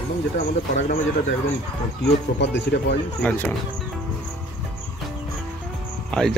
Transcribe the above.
একদম যেটা আমাদের পাড়াগ্রামে যেটা একদম পিওর প্রপার দেশিটা পাওয়া যায়। আচ্ছা, আর।